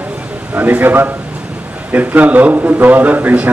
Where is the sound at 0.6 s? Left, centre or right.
Right.